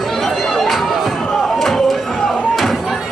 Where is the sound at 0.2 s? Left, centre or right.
Centre.